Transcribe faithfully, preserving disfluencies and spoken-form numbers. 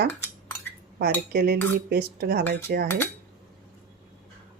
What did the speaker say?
बारीक केलेली ही पेस्ट घालायची आहे.